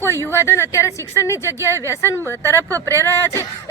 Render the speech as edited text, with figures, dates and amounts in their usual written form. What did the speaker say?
યુવાધન અત્યારે શિક્ષણની જગ્યાએ વ્યસન તરફ પ્રેરાયા છે.